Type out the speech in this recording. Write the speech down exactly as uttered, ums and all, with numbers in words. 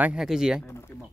Anh hay cái gì anh?